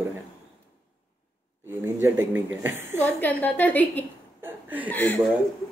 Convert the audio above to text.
रहा है। ये निंजा टेक्निक है। बहुत गंदा था लेकिन। एक बार।